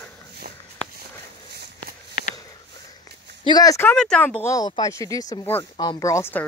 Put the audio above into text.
You guys, comment down below if I should do some work on Brawl Stars.